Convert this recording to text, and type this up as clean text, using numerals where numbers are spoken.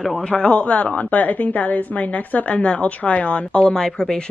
I don't want to try all of that on, but I think that is my next step, and then I'll try on all of my Probation